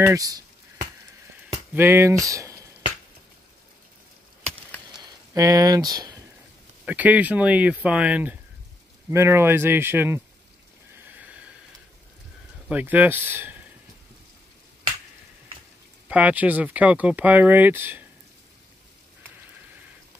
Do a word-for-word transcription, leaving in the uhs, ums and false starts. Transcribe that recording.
Veins, and occasionally you find mineralization like this, patches of chalcopyrite.